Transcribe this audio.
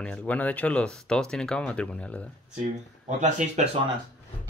Bueno, de hecho, todos tienen cama matrimonial, ¿verdad? Sí, otras 6 personas.